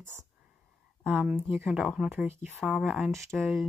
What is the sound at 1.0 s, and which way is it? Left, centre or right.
Speech, right.